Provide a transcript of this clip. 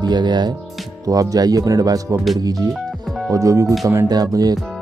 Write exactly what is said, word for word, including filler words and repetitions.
दिया गया है। तो आप जाइए अपने डिवाइस को अपडेट कीजिए और जो भी कोई कमेंट है आप मुझे।